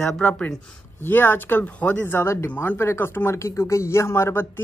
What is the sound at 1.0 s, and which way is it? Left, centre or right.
Speech, left.